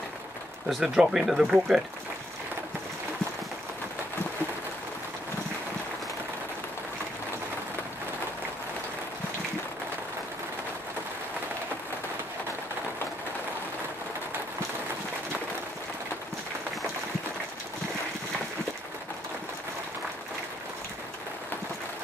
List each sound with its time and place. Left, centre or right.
0.7 s speech: centre